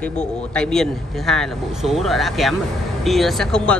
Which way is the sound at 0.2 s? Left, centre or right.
Centre.